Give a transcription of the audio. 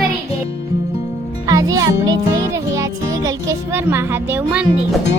આજે આપણે જઈ રહ્યા છીએ ગલકેશ્વર મહાદેવ મંદિર.